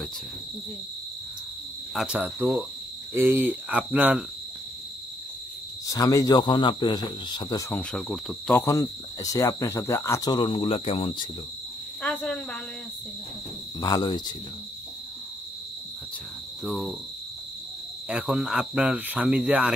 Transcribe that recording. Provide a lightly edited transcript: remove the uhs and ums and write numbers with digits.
হয়েছে। জি। আচ্ছা, তো এই আপনার স্বামী যখন আপনার সাথে সংসার করতো তখন সে আপনার সাথে আচরণগুলো কেমন ছিল? আচরণ ভালোই আছিল। ভালোই ছিল। আচ্ছা, তো এখন আপনার স্বামী যে।